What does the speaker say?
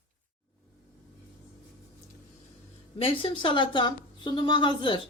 Mevsim salatam sunuma hazır.